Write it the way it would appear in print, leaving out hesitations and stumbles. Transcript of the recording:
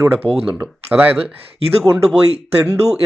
പോകുന്നുണ്ട്. അതായത് ഇത് കൊണ്ടുപോയി തെണ്ടു.